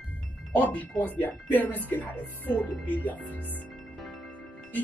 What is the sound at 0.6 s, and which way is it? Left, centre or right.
Speech, left.